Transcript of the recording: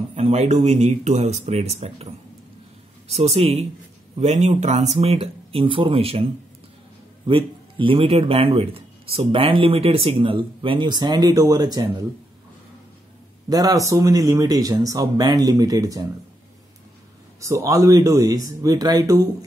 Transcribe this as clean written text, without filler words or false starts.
And why do we need to have spread spectrum? So see, when you transmit information with limited bandwidth, so band limited signal, when you send it over a channel, there are so many limitations of band limited channel. So all we do is we try to